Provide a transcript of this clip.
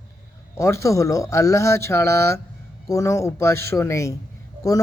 অর্থ হলো, আল্লাহ ছাড়া কোনো উপাস্য নেই, কোনো।